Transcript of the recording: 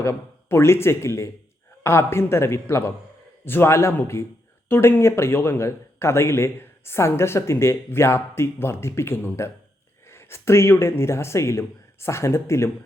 പൊള്ളിച്ചേക്കില്ലേ, ആഭ്യന്തര വിപ്ലവം, ജ്വാലാമുഖി തുടങ്ങിയ പ്രയോഗങ്ങൾ കഥയിലെ സംഘർഷത്തിന്റെ വ്യാപ്തി വർദ്ധിപ്പിക്കുന്നുണ്ട്. സ്ത്രീയുടെ നിരാശയിലും സഹനത്തിലും.